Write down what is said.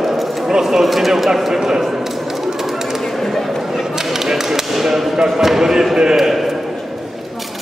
Просто оцінив так приблизно. М'яч в руках має горіти.